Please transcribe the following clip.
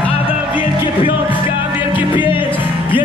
Adam, wielkie piątka, wielkie pięć.